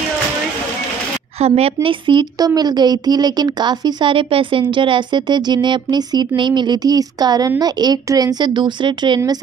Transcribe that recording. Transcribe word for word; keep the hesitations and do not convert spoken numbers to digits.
हमें अपनी सीट तो मिल गई थी, लेकिन काफ़ी सारे पैसेंजर ऐसे थे जिन्हें अपनी सीट नहीं मिली थी। इस कारण ना एक ट्रेन से दूसरे ट्रेन में।